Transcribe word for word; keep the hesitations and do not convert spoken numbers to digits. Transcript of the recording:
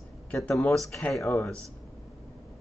Get the most K Os.